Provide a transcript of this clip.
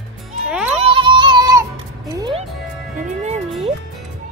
あれ何？